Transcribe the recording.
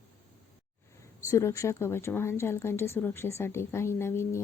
सुरक्षा कवच. वाहन चालकांच्या सुरक्षेसाठी काही नवीन नियम.